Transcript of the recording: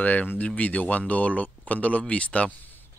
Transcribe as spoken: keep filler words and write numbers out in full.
Il video quando l'ho, quando l'ho vista.